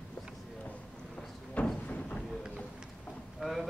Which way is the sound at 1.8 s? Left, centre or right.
Left.